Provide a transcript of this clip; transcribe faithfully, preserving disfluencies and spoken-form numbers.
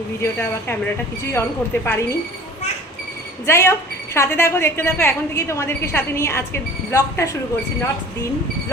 ভিডিওটা বা ক্যামেরাটা কিছুই অন করতে পারিনি। যাই হোক, সাথে থাকো, দেখতে থাকো। এখন থেকেই তোমাদেরকে সাথে নিয়ে আজকে ব্লগটা শুরু করছি, নট দিন।